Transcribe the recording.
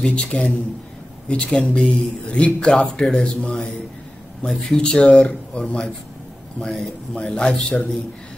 Which can be recrafted as my future or my life journey.